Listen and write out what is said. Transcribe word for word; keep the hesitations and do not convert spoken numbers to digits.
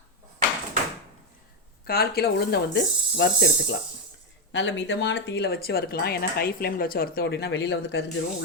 கால் kilo உளுந்தை வந்து வறுத்து எடுத்துக்கலாம். நல்ல மிதமான தீயில வச்சு வறுக்கலாம். ஏன்னா ஹை ஃப்ளேமில் வச்சு வறுத்தோம் அப்படின்னா வெளியில் வந்து கரிஞ்சிரும்.